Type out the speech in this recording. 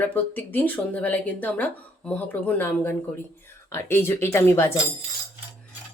প্রত্যেক দিন সন্ধ্যাবেলায় কিন্তু আমরা মহাপ্রভুর নাম গান করি। আর এই যে এটা আমি বাজাই।